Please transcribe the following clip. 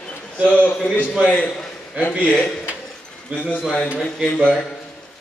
So finished my MBA, Business Management, came back.